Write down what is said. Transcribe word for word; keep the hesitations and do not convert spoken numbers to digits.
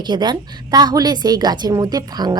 রেখে দেন, তাহলে সেই গাছের মধ্যে ফাঙ্গাস।